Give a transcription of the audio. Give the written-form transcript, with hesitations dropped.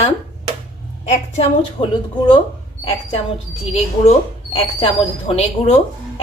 1 চামচ হলুদ গুঁড়ো, 1 চামচ জিরে গুঁড়ো, 1 চামচ ধনে গুঁড়ো,